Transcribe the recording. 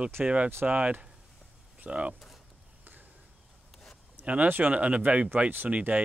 Clear outside. So, unless you're on a very bright sunny day,